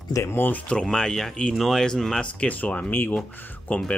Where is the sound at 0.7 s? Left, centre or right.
Centre.